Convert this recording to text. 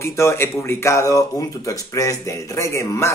He publicado un Tuto Express del reggae más